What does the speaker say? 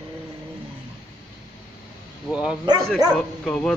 Bu abimiz de kaba.